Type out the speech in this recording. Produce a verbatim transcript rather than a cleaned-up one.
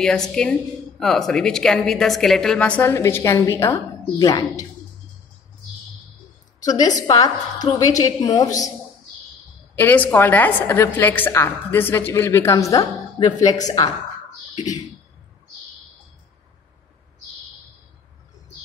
A skin, uh, sorry, which can be the skeletal muscle, which can be a gland. So this path through which it moves, it is called as reflex arc. This which will becomes the reflex arc.